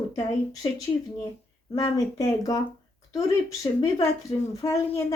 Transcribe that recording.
Tutaj przeciwnie, mamy tego, który przybywa triumfalnie.